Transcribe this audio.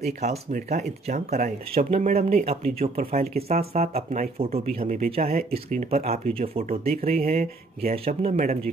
एक हाउसमेट का इंतजाम कराएं। शबनम मैडम ने अपनी जॉब प्रोफाइल के साथ साथ अपना एक फोटो भी हमें भेजा है। स्क्रीन पर आप ये जो फोटो देख रहे हैं यह शबनम मैडम जी।